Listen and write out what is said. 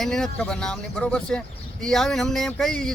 એને નથી ખબર નામની, બરોબર છે. એ આવીને અમને એમ કહી.